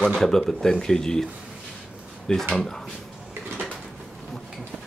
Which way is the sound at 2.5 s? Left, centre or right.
Centre.